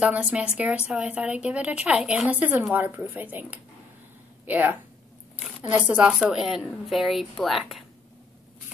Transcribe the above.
On this mascara, so I thought I'd give it a try. And this is in waterproof, I think. Yeah. And this is also in very black.